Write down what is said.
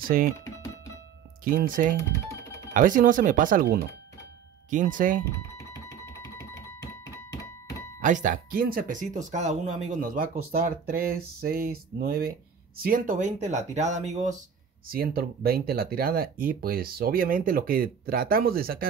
15. A ver si no se me pasa alguno. 15. Ahí está, 15 pesitos cada uno, amigos. Nos va a costar 3, 6, 9, 120 la tirada, amigos. 120 la tirada. Y pues obviamente lo que tratamos de sacar.